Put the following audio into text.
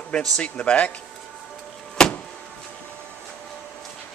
Bench seat in the back.